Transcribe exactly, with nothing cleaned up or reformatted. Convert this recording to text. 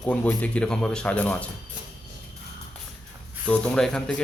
কোন বইতে কীরকমভাবে সাজানো আছে। তো তোমরা এখান থেকে।